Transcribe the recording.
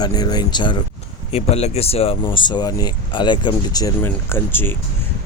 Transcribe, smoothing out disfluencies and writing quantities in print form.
నిర్వహించారు. ఈ పల్లకి సేవ మహోత్సవాన్ని ఆలయ కమిటీ చైర్మన్ కంచి.